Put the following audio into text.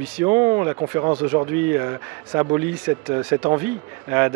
La conférence d'aujourd'hui symbolise cette envie.